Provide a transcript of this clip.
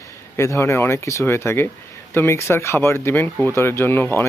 এ ধরনের অনেক কিছু হয়ে থাকে। তো মিক্সার খাবার দিবেন কবুতরের জন্য অনেক।